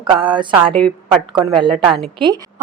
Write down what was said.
శారీ పట్టుకొని వెళ్ళటానికి.